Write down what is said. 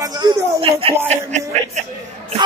You know I wasn't quiet, man.